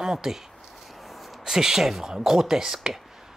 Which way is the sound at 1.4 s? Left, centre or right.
Centre.